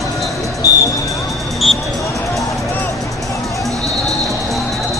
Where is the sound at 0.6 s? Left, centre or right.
Left.